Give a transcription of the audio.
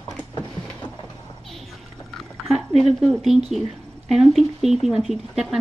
Hot little goat, thank you. I don't think Daisy wants you to step on.